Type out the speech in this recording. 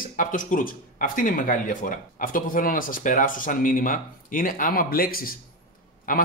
από το Skroutz. Αυτή είναι η μεγάλη διαφορά. Αυτό που θέλω να σας περάσω σαν μήνυμα είναι άμα μπλέξεις, άμα